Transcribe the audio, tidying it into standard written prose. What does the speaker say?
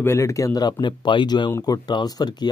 Wallet के अंदर आपने पाई जो है उनको ट्रांसफ़र किया।